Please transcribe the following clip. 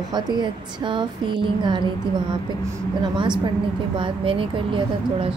बहुत ही अच्छा फीलिंग आ रही थी वहाँ पे। तो नमाज़ पढ़ने के बाद मैंने कर लिया था थोड़ा।